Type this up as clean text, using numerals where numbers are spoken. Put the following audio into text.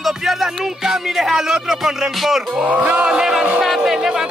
Cuando pierdas nunca mires al otro con rencor. No, levantate, levantate.